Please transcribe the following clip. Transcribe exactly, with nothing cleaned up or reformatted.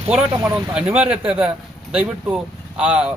ಹೋರಾಟ ಮಾಡುವಂಥ ಅನಿವಾರ್ಯತೆ ಇದೆ. ದಯವಿಟ್ಟು ಆ.